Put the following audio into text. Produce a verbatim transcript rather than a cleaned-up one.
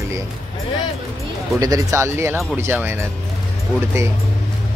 कुठेतरी चालली आहे ना पुढच्या महिन्यात, उडते.